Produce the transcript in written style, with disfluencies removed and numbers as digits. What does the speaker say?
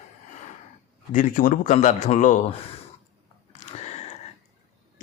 దీనికి మునుపు కందార్థంలో.